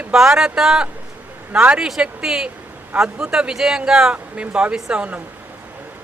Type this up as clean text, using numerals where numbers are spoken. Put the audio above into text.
భారత నారీ శక్తి అద్భుత విజయంగా మేము భావిస్తూ ఉన్నాము.